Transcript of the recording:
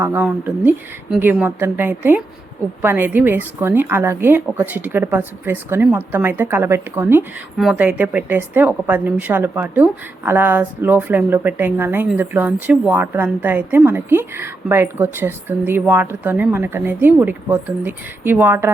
బాగా ఉంటుంది. ఇంక మొత్తం అయితే ఉప్పు అనేది వేసుకొని అలాగే ఒక చిటికెడు పసుపు వేసుకొని మొత్తం అయితే కలబెట్టుకొని మూత అయితే పెట్టేస్తే ఒక 10 నిమిషాల పాటు అలా లో ఫ్లేమ్లో పెట్టేయగానే ఇందులోంచి వాటర్ అంతా అయితే మనకి బయటకు వచ్చేస్తుంది. ఈ వాటర్తోనే మనకు అనేది ఉడికిపోతుంది. ఈ వాటర్.